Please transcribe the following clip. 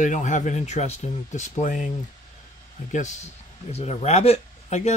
They don't have an interest in displaying, I guess, is it a rabbit? I guess.